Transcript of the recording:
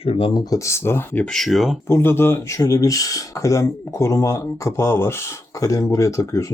Şuradan mıknatısla yapışıyor. Burada da şöyle bir kalem koruma kapağı var. Kalemi buraya takıyorsunuz.